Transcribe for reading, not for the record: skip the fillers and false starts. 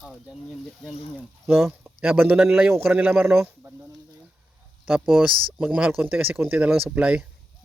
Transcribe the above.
Oh, dyan yun, dyan din yun. No? Kaya abandonan nila yung okra nila, Mar, no? Bando na nila yun. Tapos magmahal konti kasi konti na lang supply.